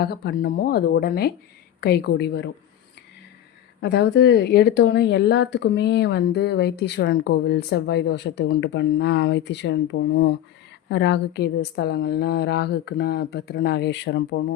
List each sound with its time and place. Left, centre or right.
0.0 s speech: left
3.8 s speech: left